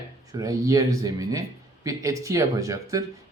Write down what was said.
Şuraya yer zemini bir etki yapacaktır.